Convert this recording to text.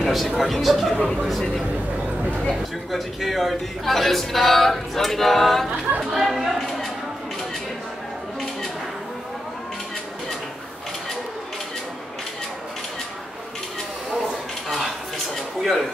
다시 각인시키도록 하겠습니다. 지금까지 KRD 카드였습니다. 감사합니다. 아, 됐어. 나 포기할래.